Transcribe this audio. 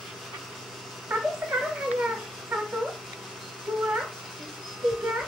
Tapi sekarang hanya 1, 2, 3.